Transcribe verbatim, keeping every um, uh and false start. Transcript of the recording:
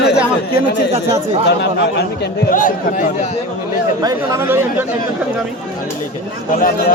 আমার কেন কাছে আছে। আর্মি ক্যাম্পে অবশ্যই থাকতে হবে। ভাই, একটু নামে লই, একজন একজন খালি নামি। তাহলে আপনারা।